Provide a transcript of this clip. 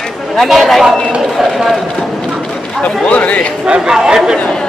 Ma'am ये right.